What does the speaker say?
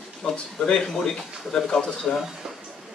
Want bewegen moet ik, dat heb ik altijd gedaan.